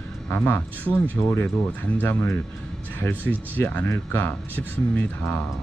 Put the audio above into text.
아마 추운 겨울에도 단잠을 잘 수 있지 않을까 싶습니다.